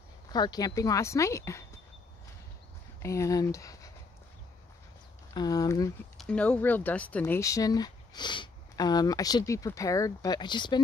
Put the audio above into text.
Car camping last night, and no real destination. I should be prepared, but I just been